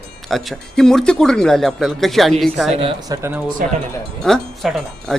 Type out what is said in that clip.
अच्छा, ही मूर्ती कुठून मिळाली आपल्याला, कशी आणली, काय? सटाणावरून आलेलं आहे. हां? सटाणा.